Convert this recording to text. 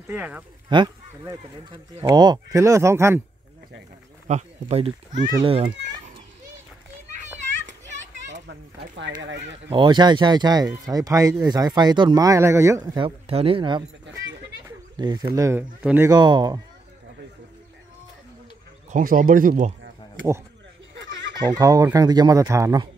เตี้ยครับ ฮะ เทรลเลอร์จะเน้นชั้นเตี้ย อ๋อเทรลเลอร์สองคัน ใช่ครับ อ่ะไปดูเทรลเลอร์กัน เพราะมันสายไฟอะไรเงี้ย อ๋อใช่ใช่ใช่สายไฟต้นไม้อะไรก็เยอะแถวแถวนี้นะครับ นี่เทรลเลอร์ตัวนี้ก็ ของสอบริสุทธิ์บ่โอ้ของเขาค่อนข้างที่จะมาตรฐานเนาะ